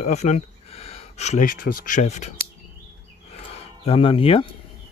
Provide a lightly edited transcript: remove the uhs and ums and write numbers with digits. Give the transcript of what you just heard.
Öffnen. Schlecht fürs Geschäft. Wir haben dann hier.